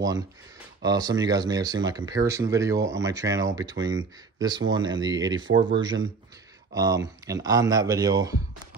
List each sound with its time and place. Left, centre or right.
0.8 s speech: centre